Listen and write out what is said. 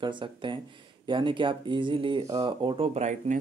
कर सकते हैं, यानी कि आप easily auto brightness.